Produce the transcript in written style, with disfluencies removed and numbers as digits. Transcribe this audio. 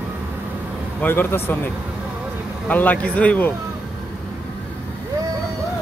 ভয় করতেছে অনেক। আল্লাহ কি হইব।